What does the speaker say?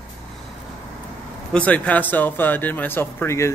Looks like past self did myself a pretty good